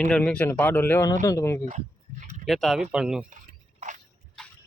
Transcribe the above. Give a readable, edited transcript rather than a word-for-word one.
Mineral મિક્સરનો powder લેવાનો હતો ને, તો લેતા આવી પણ.